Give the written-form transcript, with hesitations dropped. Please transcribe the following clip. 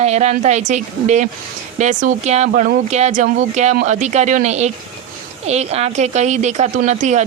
હેરાન થાય છે. બેસવું ક્યાં, ભણવું ક્યાં, જમવું ક્યાં? અધિકારીઓને એક આંખે કંઈ દેખાતું નથી.